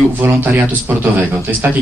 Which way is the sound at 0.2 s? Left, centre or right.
Right.